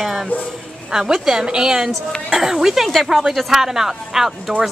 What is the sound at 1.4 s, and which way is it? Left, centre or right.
A woman's voice, right.